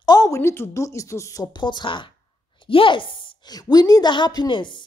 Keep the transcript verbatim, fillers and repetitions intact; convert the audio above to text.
All we need to do is to support her. Yes, we need the happiness.